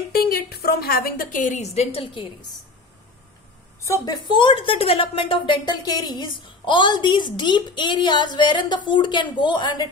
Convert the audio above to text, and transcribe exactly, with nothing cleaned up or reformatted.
It from having the caries, dental caries. So before the development of dental caries, all these deep areas wherein the food can go and it